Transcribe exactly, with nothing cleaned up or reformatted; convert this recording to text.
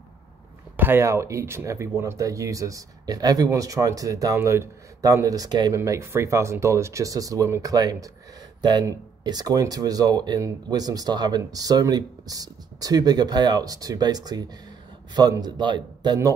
Pay out each and every one of their users. If everyone's trying to download download this game and make three thousand dollars just as the woman claimed, then it's going to result in Wisdom Star having so many, too big a payouts to basically fund. Like, they're not.